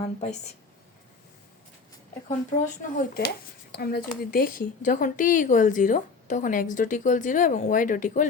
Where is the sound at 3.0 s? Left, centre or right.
Left.